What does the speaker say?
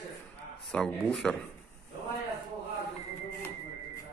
Сабвуфер.